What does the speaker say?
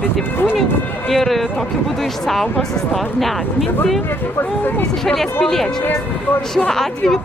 Dimkūnių ir tokiu būdu išsaugos istorinę atmintį mūsų šalies piliečiams. Šiuo atveju.